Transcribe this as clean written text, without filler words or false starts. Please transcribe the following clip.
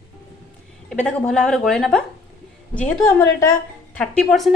ଏବେ ତାକୁ ଭଲ ଭାବରେ ଗୋଳେଇ ନେବା। ଯେହେତୁ ଆମର ଏଇଟା 30%